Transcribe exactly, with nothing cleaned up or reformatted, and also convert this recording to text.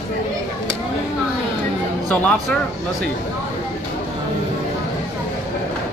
So lobster, let's see.